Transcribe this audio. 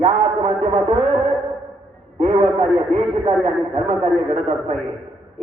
याच माध्यमातून देवकार्य, देशकार्य आणि धर्मकार्य घडत असतंय.